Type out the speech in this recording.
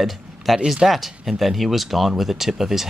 "That is that," and then he was gone with a tip of his